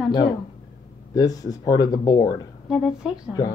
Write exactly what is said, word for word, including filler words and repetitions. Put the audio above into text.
No. Too. This is part of the board. Yeah, that's safe zone. John.